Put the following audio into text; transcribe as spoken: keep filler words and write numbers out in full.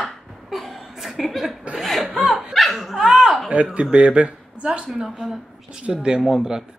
Eto ti bebe. Zašto me napada? Što je demon, brate?